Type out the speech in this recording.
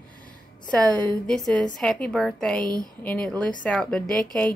So this is happy birthday, and it lists out the decade.